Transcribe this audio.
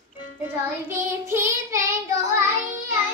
The Jollibee Pea Mango.